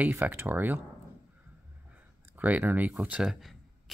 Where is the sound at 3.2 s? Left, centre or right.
Centre.